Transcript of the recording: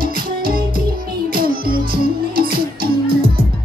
आँखालाई तिमीबाट झल्नै सकिन।